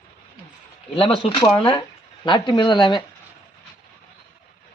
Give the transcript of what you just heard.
எல்லாமே சூப்பரான நாட்டு மீன் தான் எல்லாமே.